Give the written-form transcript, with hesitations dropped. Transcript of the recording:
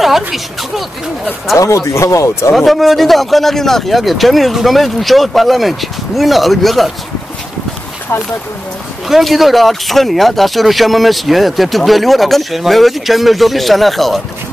არ გიშლით, უბრალოდ წამოდი მამაო, წამოდი. რატომ მივედი და ამხანაგი ვნახე აგერ, ჩემი რომელიც მუშაობს პარლამენტში. ვინა, ვიღაც. ქალბატონი ასე. თქვენ კიდევ რა არ გსხვენიათ, ასე რომ შემომესიეთ, ერთი მღვდელი ვარ, აქ მევედი ჩემი მეზობლის სანახავად.